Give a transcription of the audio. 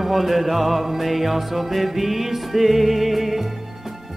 Holder av meg, ja, så bevis det.